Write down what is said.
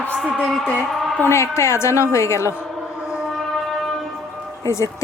আসতে দেরিতে 12:45টায় আজানও হয়ে গেল। এই যে।